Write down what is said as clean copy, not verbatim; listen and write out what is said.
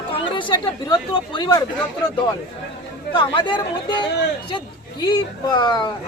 কংগ্রেস একটা বৃহত্তর পরিবার, বৃহত্তর দল। তো আমাদের মধ্যে সে কি।